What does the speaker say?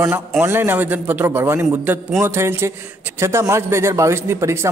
Online આવેદનપત્રો ભરવાની મુદ્દત પૂર્ણ થયેલ છે, છતાં માર્ચ 2022ની પરીક્ષા.